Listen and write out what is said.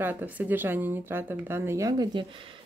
Содержание нитратов в данной ягоде.